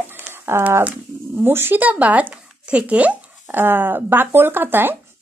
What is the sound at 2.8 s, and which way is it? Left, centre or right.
Speech, right.